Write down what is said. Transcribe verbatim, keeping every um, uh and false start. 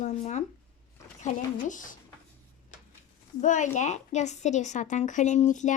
Kullanılan kalemmiş. Böyle gösteriyor zaten kalemlikler.